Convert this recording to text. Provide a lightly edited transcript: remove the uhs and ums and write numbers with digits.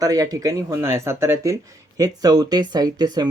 या ठिकाणी होणार आहे. साताऱ्यातील हे चौथे साहित्य संमेलन.